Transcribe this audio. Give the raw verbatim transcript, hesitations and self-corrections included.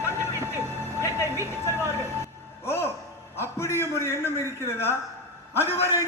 கண்டுபிடித்து என்னை மீட்டுச் செல்வார்கள். ஓ, அப்படியும் ஒரு எண்ணம் இருக்கிறதா? அதுவரை.